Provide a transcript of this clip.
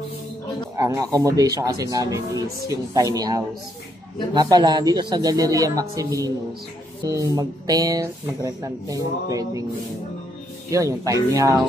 Ang accommodation kasi namin is yung tiny house. Nga pala, dito sa Galleria Maximinos, kung mag-tent, mag-rent ng tent, pwedeng yun, yung tiny house.